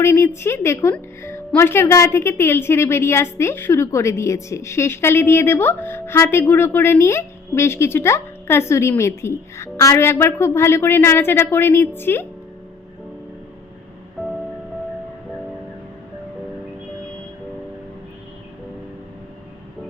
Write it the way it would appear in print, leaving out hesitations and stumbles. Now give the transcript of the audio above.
করে নিচ্ছি। দেখুন, মশলার গা থেকে তেল ছেড়ে বেরিয়ে আসতে শুরু করে দিয়েছে। শেষকালে দিয়ে দেব হাতে গুঁড়ো করে নিয়ে বেশ কিছুটা কাসুরি মেথি। আরও একবার খুব ভালো করে নাড়াচাড়া করে নিচ্ছি।